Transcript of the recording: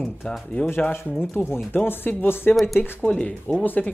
tá? Eu já acho muito ruim. Então, se você vai ter que escolher, ou você fica